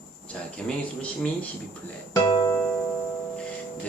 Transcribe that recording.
자, 계명이 솔, 시미 12플랫.